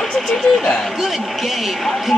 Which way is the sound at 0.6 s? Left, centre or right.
Centre.